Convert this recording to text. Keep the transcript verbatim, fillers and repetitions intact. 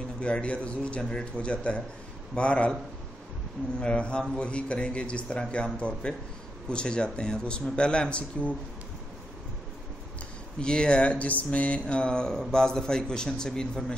ना कोई आइडिया तो ज़रूर जनरेट हो जाता है। बहरहाल हम वही करेंगे जिस तरह के आम तौर पे पूछे जाते हैं। तो उसमें पहला M C Q ये है जिसमें बाज़ दफ़ा इक्वेशन से भी इंफॉर्मेशन।